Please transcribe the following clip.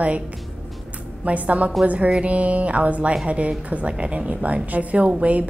Like, my stomach was hurting, I was lightheaded because like I didn't eat lunch. I feel way